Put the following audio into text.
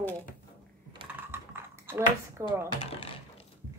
Red squirrel.